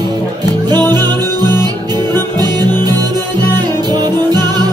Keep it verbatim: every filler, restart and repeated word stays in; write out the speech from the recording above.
Don't run away in the middle of the day for the love.